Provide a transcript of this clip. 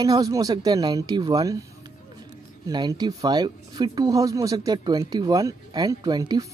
House में हो सकता है 91, 95, फिर 2 हाउस में हो सकता है 21 एंड 20।